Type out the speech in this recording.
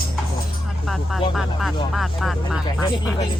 ปาดปาดปาดปาดปาดปาดปาดปาดปาด